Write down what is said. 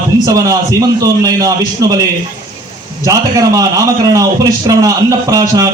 ಪುಂಸವನ, ಸೀಮಂತೋನ್ನಯನ, ವಿಷ್ಣುಬಲಿ, ಜಾತಕರ್ಮ, ನಾಮಕರಣ, ಉಪನಿಷ್ಕ್ರಮಣ, ಅನ್ನಪ್ರಾಶನ.